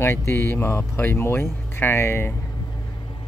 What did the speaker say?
ថ្ងៃទី21ខែ។